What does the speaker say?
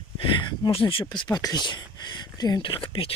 Можно еще поспать лечь. Время только 5.